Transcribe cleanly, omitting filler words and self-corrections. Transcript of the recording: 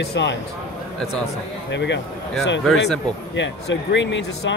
Signed. That's awesome. There we go. Yeah, so very simple. Yeah, so green means it's signed.